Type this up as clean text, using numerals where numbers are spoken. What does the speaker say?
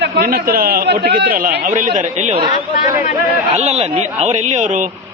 ನಿನ್ನ ಹತ್ರ ಒಟ್ಟಿಗೆ ಇದ್ರಲ್ಲ, ಅವರೆಲ್ಲಿದ್ದಾರೆ? ಎಲ್ಲಿ ಅವರು? ಅಲ್ಲಲ್ಲ, ಅವರೆಲ್ಲಿ ಅವರು?